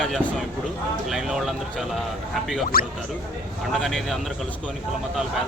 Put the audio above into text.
చేస్తాం. ఇప్పుడు లైన్లో వాళ్ళందరూ చాలా హ్యాపీగా ఫీల్ అవుతారు. పండగ అనేది అందరూ కలుసుకొని కుల మతాలు భేదాలు.